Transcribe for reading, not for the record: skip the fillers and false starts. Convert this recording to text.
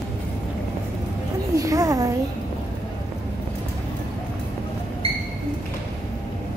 Hi.